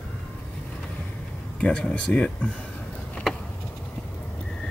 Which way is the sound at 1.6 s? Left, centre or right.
Centre.